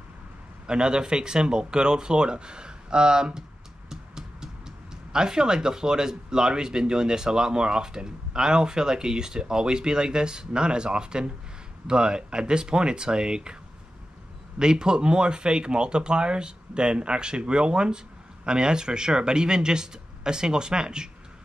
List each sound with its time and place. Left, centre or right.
0.7 s speech: right
14.6 s speech: centre